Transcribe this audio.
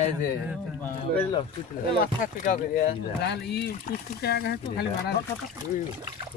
এই যে। মাছ থাকবি কাউকে। লাল ই পুষ্পুকে আগে তো খালি মারা।